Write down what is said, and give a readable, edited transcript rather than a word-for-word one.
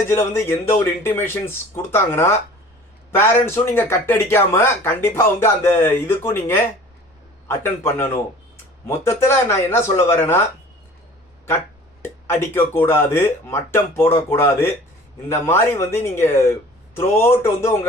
காலேஜில் வந்து எந்த ஒரு இன்டிமேஷன்ஸ் கொடுத்தாங்கன்னா பேரண்ட்ஸும் நீங்கள் கட் அடிக்காமல் கண்டிப்பாக வந்து அந்த இதுக்கும் நீங்கள் அட்டன் பண்ணணும். மொத்தத்தில் நான் என்ன சொல்ல வரேன்னா, கட் அடிக்கக்கூடாது, மட்டம் போடக்கூடாது. இந்த மாதிரி வந்து நீங்கள் த்ரோட் வந்து உங்கள்